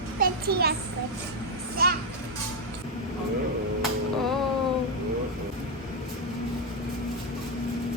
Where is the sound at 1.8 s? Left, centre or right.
Right.